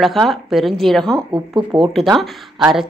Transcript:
மிளகா, பெருஞ்சீரகம், உப்பு போட்டு தான் அரைச்சி.